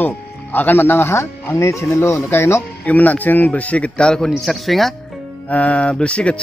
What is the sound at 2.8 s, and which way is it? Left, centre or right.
Speech, left.